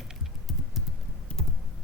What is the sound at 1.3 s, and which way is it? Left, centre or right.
Computer keyboard, centre.